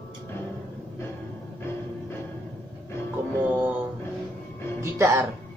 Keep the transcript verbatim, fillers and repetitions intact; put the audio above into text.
Como guitar.